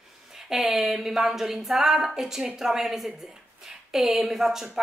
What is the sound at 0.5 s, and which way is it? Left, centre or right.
Speech, centre.